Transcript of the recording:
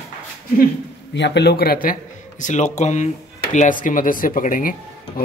यहाँ पे लॉक रहता है, इस लॉक को हम प्लास की मदद से पकड़ेंगे।